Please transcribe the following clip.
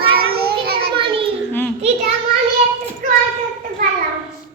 দিদিমণি, একটা টয় করতে পারলাম।